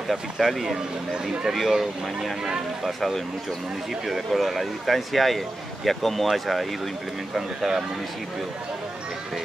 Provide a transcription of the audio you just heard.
Capital y en el interior mañana y pasado en muchos municipios, de acuerdo a la distancia y a cómo haya ido implementando cada municipio.